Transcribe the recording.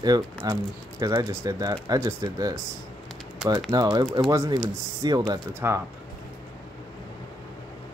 Because I just did that. I just did this. But no, it wasn't even sealed at the top.